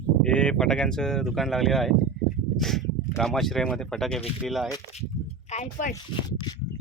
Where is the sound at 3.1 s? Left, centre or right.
Centre.